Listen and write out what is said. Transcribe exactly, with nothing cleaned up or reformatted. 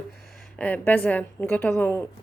bezę gotową.